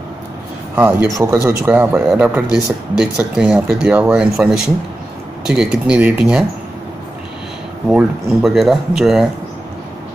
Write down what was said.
हाँ, ये फोकस हो चुका है। आप एडाप्टर देख सकते हैं, यहाँ पे दिया हुआ है इन्फॉर्मेशन, ठीक है, कितनी रेटिंग है, वोल्ट वगैरह जो है।